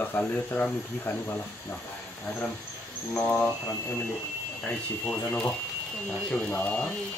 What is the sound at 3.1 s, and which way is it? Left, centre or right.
Speech, left.